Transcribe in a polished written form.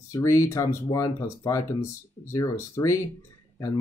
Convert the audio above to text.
3 times 1 plus 5 times 0 is 3. And